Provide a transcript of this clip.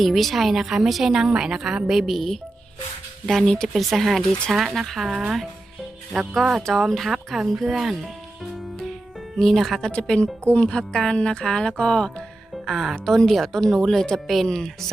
ศรีวิชัยนะคะ ไม่ใช่นางไหมนะคะเบบี ด้านนี้จะเป็นสหเดชะนะคะ แล้วก็จอมทัพค่ะเพื่อนๆนี่นะคะก็จะเป็นกุมภกันนะคะ แล้วก็ ต้นเดี่ยวต้นนู้นเลยจะเป็น